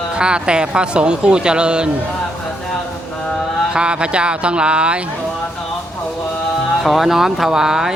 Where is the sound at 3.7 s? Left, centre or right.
Centre.